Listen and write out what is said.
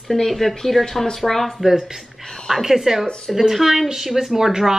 The Peter Thomas Roth. Okay, so at the time she was more dry.